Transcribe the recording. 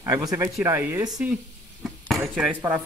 Aí você vai tirar esse parafuso.